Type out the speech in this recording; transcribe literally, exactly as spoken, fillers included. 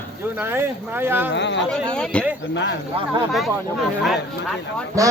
อยู่ไหน มายัง มาข้ามไปก่อนยังไม่เห็น นะ